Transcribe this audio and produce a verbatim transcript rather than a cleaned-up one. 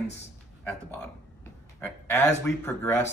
At the bottom. All right, as we progress